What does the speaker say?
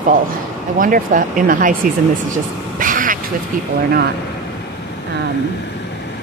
I wonder if in the high season this is just packed with people or not.